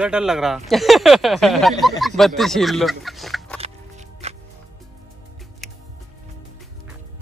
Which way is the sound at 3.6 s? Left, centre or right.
Right.